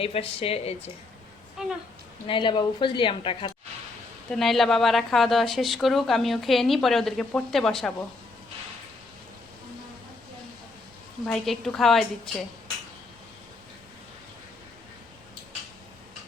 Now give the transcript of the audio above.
এই পাশে এই যে নাইলা বাবু ফজলি আমটা খা। তো নাইলা বাবারা খাওয়া দাওয়া শেষ করুক, আমিও খেয়ে নিই, পরে ওদেরকে পড়তে বসাবো। ভাইকে একটু খাওয়াই দিচ্ছে।